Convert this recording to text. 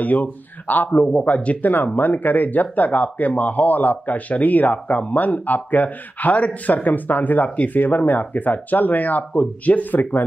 आप लोगों का जितना मन करे, जब तक आपके माहौल, आपका शरीर, आपका मन, आपका हर सर्कमस्टांसेस आपकी फेवर में आपके साथ चल रहे हैं, आपको जिस फ्रिक्वेंसी।